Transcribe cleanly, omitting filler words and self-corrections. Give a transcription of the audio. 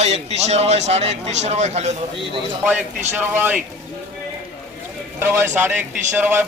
3100 रुपये, 3150 रुपये खाली होतो. 3100 रुपये, रुपये, 3150 रुपये.